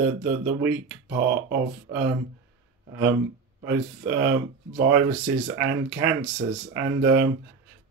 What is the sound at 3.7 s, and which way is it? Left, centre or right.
Speech, right.